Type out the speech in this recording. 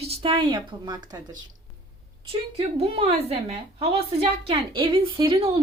Piçten yapılmaktadır. Çünkü bu malzeme hava sıcakken evin serin